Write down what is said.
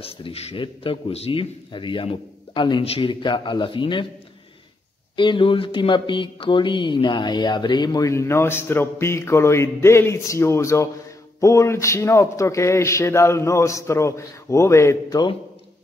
Striscetta così, arriviamo all'incirca alla fine. E l'ultima piccolina e avremo il nostro piccolo e delizioso pulcinotto che esce dal nostro ovetto.